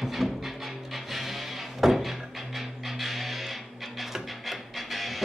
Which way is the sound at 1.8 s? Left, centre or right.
Centre.